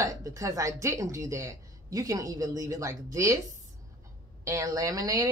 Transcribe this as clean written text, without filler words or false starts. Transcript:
But because I didn't do that, you can even leave it like this and laminate.